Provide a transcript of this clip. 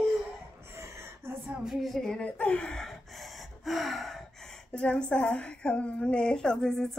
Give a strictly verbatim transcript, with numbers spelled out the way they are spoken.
I so appreciate it. J'aime ça quand vous venez faire des.